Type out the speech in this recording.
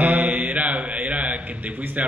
Era que te fuiste a